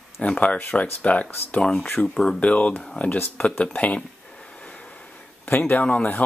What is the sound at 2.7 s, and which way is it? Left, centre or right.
Speech, centre.